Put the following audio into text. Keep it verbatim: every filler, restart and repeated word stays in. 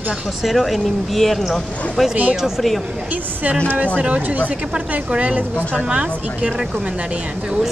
Bajo cero en invierno. Pues Frío. Mucho frío. Y cero nueve cero ocho dice, ¿qué parte de Corea les gusta más y qué recomendarían? Seúl.